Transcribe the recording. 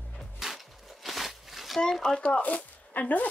Then I got another